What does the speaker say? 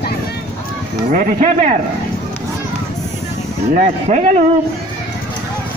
Ready, Chamber. Let's take a look.